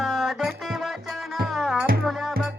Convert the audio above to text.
देती वचन आपुल्या.